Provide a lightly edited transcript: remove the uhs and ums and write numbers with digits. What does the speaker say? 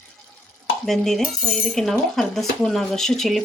ಬೆಂದಿದೆ. ಸೊ ಇದಕ್ಕೆ ನಾವು ಅರ್ಧ ಸ್ಪೂನ್ ಆಗೋಷ್ಟು ಚಿಲ್ಲಿ.